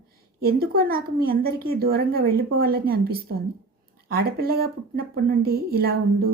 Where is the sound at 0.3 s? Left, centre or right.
Right.